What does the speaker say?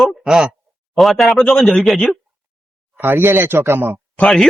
હા. હવે અત્યારે આપણે ચોકન જયું કે હજી? ફરીએ લે ચોકામાં. ફરી.